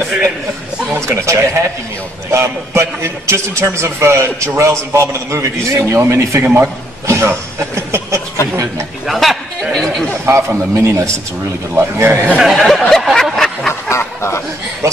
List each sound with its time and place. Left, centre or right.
0.9 s a man's voice: right
6.4 s a man's voice: right
7.1 s speech: right
9.0 s speech: centre
10.2 s speech: right
12.4 s speech: centre
12.9 s a sound: centre
13.8 s duck: left